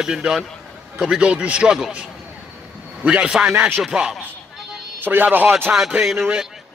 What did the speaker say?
Been done because we go through struggles. We got financial problems. Some of you have a hard time paying the rent.